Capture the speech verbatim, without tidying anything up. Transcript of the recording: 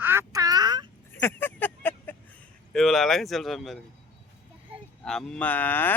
இவ்வளோ அழகா சொல்கிறேன் பாருங்க. அம்மா.